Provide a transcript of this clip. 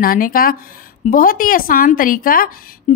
बनाने का बहुत ही आसान तरीका।